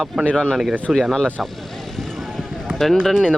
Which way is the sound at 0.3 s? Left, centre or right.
Left.